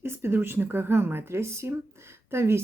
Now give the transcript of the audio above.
Із підручника "Геометрія 7" та 8.